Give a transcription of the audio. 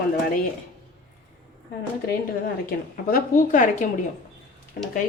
அந்த வடையே. அதனால் கிரைண்டரில் தான் அரைக்கணும். அப்போ தான் பூக்க அரைக்க முடியும். நான் கை.